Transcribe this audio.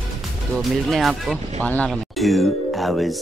तो मिलते हैं आपको पालनार में। 2 hours.